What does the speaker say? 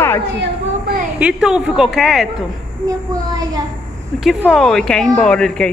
E tu ficou quieto? O que foi? Quer ir embora? Ele quer ir.